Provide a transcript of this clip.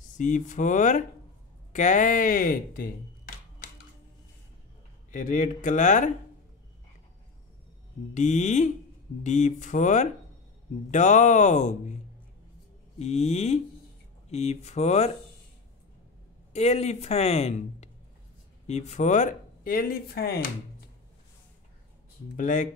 C for cat. Red color. D, D for dog. E, E for elephant. E for elephant. Black.